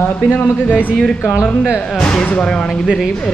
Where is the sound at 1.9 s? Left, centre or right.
Left.